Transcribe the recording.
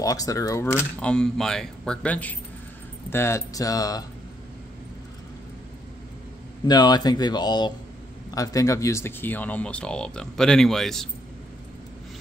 Locks that are over on my workbench that, no, I think I've used the key on almost all of them. But anyways,